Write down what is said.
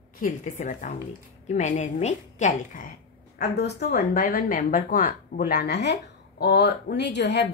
खेलते से बताऊंगी कि मैंने इनमें क्या लिखा है। अब दोस्तों one by one member को बुलाना है और उन्हें जो है।